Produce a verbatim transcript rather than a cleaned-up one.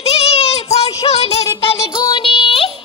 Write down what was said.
দিয়ে ফসলের কাল গুনি।